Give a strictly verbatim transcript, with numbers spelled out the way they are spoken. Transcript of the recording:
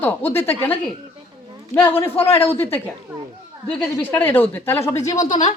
তো উদ্ভিদ থেকে নাকি? মেহগনি ফল এটা উদ্ভিদ থেকে, দুই কেজি বিশ কাটা এটা উদ্ভিদ, তাহলে সবই জীবন্ত না?